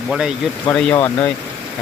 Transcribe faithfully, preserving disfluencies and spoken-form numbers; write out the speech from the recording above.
บ่ได้หยุดบ่ได้หย่อนเลย.